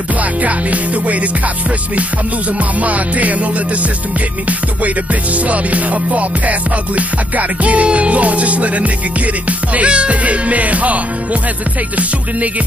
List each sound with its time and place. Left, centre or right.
0.2 s music: right
2.8 s music: right